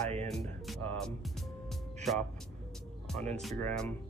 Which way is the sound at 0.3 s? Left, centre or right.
Centre.